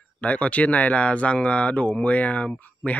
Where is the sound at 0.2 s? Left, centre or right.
Left.